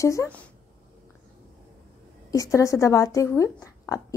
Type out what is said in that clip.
से इस तरह से दबाते हुए आप।